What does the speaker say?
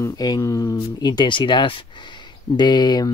En intensidad de